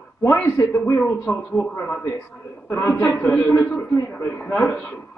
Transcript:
Why is it that we're all told to walk around like this, but I'm dead to it? No?